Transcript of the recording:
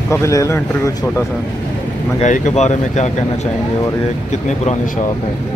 कभी ले लो इंटरव्यू छोटा सा, महंगाई के बारे में क्या कहना चाहेंगे और ये कितनी पुरानी शॉप है?